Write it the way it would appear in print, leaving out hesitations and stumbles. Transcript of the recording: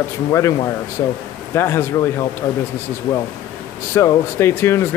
From WeddingWire. So that has really helped our business as well. So stay tuned. There's